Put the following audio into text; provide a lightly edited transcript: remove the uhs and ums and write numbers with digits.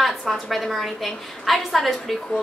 Not sponsored by them or anything. I just thought it was pretty cool.